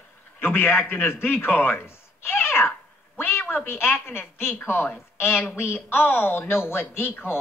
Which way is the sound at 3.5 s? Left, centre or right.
Left.